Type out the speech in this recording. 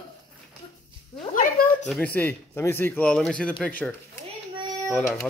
What about? Let me see. Let me see, Chloe. Let me see the picture. Hold on.